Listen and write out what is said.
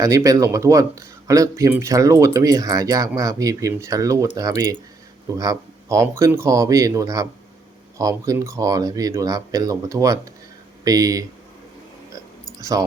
อันนี้เป็นหลวงพ่อทวดเขาเรียกพิมพ์ชั้นรูดนะพี่หายากมากพี่พิมพ์ชั้นรูดนะครับพี่ดูครับ พร้อมขึ้นคอพี่ดูนะครับ พร้อมขึ้นคอเลยพี่ดูนะครับ เป็นหลวงพ่อทวด ปี